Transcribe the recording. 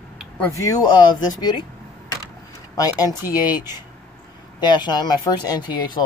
Review of this beauty, my NTH-9, my first NTH.